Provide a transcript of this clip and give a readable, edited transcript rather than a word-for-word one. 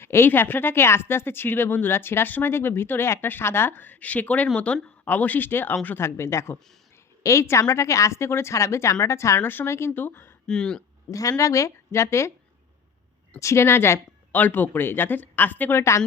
এই ফ্যাপসাটাকে আস্তে আস্তে ছিঁড়বে বন্ধুরা। ছেঁড়ার সময় দেখবে ভিতরে একটা সাদা শেকড়ের মতন অবশিষ্টে অংশ থাকবে। দেখো, এই চামড়াটাকে আস্তে করে ছাড়াবে। চামড়াটা ছাড়ানোর সময় কিন্তু ধ্যান রাখবে যাতে ছিঁড়ে না যায়, অল্প করে, যাতে আস্তে করে টান।